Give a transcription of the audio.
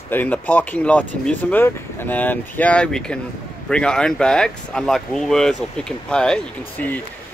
They're in the parking lot in Muizenberg, and then here we can bring our own bags, unlike Woolworths or Pick n Pay. You can see